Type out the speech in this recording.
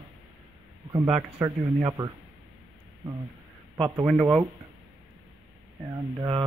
We'll come back and start doing the upper. Pop the window out and